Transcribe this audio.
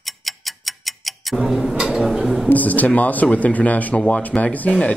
This is Tim Mosso with International Watch Magazine at